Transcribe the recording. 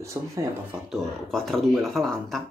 Il secondo tempo ha fatto 4-2 l'Atalanta.